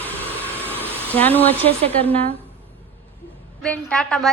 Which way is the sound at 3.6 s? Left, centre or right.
Centre.